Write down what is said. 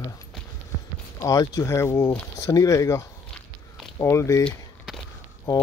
आज जो है वो सनी रहेगा ऑल डे।